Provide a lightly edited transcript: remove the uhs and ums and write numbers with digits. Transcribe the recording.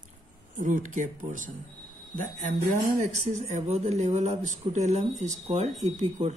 Root cap portion. The embryonal axis above the level of scutellum is called epicotyl.